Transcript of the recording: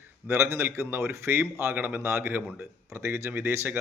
നിറഞ്ഞു നിൽക്കുന്ന ഒരു ഫെയിം ആകണമെന്ന് ആഗ്രഹമുണ്ട്. പ്രത്യേകിച്ചും വിദേശ.